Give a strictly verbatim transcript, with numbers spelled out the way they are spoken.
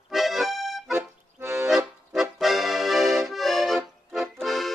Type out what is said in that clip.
(no speech)